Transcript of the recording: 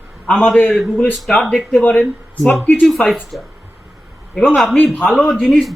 আমাদের Google star দেখতে পারেন, সব কিছু 5 স্টার। এবং আপনি ভালো জিনিস।